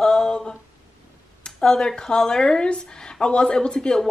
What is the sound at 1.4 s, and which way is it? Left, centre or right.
Speech, left.